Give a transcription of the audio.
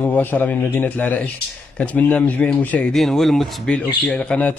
مباشرة من مدينة العرائش. كنتمنى من جميع المشاهدين والمتبعين الأوفياء لقناة.